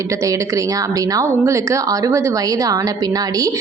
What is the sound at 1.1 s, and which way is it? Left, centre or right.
Speech, right.